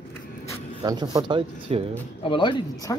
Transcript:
Ganz schön verteilt jetzt hier. Ja. Aber Leute, die Zange.